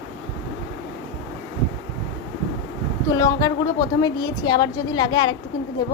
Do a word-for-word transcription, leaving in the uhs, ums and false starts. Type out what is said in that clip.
তো লঙ্কার গুঁড়ো প্রথমে দিয়েছি, আবার যদি লাগে আর একটু কিন্তু দেবো।